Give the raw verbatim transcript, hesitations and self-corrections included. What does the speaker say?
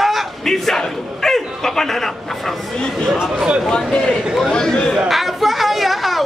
Misato. Eh, papa Nana na France. Avant aya.